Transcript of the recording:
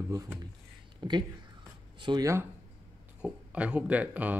For me. Okay, so yeah, I hope that.